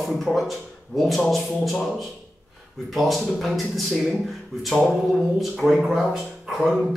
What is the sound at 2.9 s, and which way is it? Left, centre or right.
Speech, centre.